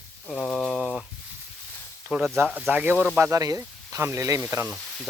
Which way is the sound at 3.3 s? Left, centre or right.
Right.